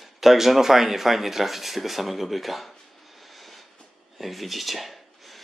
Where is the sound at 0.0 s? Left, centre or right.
Centre.